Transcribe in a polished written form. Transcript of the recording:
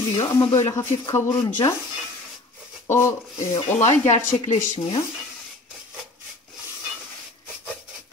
Ama böyle hafif kavurunca o olay gerçekleşmiyor.